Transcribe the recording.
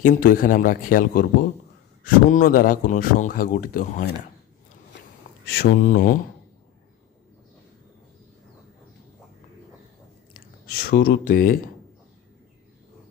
কিন্তু এখানে আমরা খেয়াল করব শূন্য দ্বারা কোনো সংখ্যা গঠিত হয় না। শূন্য শুরুতে।